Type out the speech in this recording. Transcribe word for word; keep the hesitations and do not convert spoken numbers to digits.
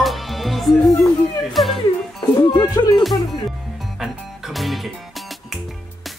In front of you. Literally in front of you. And communicate.